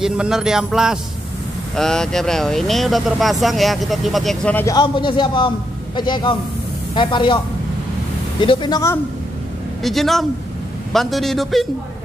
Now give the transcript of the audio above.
Izin bener di amplas. Oke bro, ini udah terpasang ya. Kita cuma cek sound aja. Om punya siapa Om? PCX Om. Vario. Hidupin dong Om. Izin Om. Bantu dihidupin.